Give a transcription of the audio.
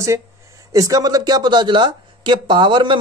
से। इसका मतलब क्या पता चला कि पावर में।